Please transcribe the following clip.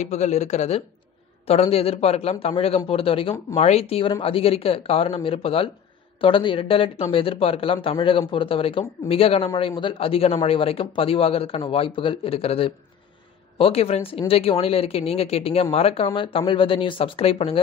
வாய்ப்புகள் இருக்கிறது. தொடர்ந்து எதிர்பார்க்கலாம். தமிழகம் பொறுத்த வரைக்கும் மழை தீவிரம் அதிகரிக்க காரணம் இருப்பதால் தொடர்ந்து ரெட் அலர்ட் நம்ம எதிர்பார்க்கலாம். தமிழகம் பொறுத்த வரைக்கும் மிக கனமழை முதல் அதிக கனமழை வரைக்கும் பதிவாகிறதுக்கான வாய்ப்புகள் இருக்கிறது. ஓகே ஃப்ரெண்ட்ஸ், இன்றைக்கு வானிலை அறிக்கை நீங்கள் கேட்டீங்க. மறக்காமல் தமிழ் weather news subscribe பண்ணுங்கள்.